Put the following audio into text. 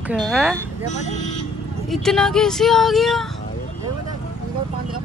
क्या इतना कैसे आ गया?